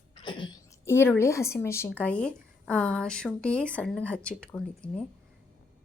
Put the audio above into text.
ಈರುಳ್ಳಿ, ಹಸಿಮೆಣ್ಸಿನ್ಕಾಯಿ, ಶುಂಠಿ ಸಣ್ಣಗೆ ಹಚ್ಚಿಟ್ಕೊಂಡಿದ್ದೀನಿ.